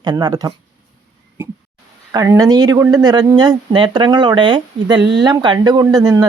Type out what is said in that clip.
എന്നർത്ഥം. കണ്ണുനീരുകൊണ്ട് നിറഞ്ഞ നേത്രങ്ങളോടെ ഇതെല്ലാം കണ്ടുകൊണ്ട് നിന്ന